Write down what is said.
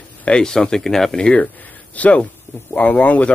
Hey, something can happen here. So, along with